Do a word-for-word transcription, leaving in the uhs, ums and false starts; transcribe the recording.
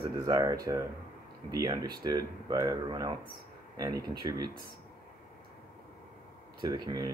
A desire to be understood by everyone else, and he contributes to the community.